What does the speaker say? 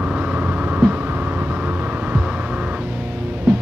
(no speech)